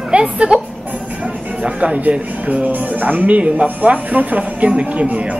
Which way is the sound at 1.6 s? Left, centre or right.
Right.